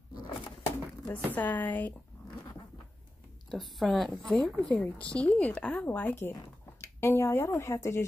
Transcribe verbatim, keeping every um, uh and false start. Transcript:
The side, the front, very, very cute. I like it. And y'all, y'all don't have to just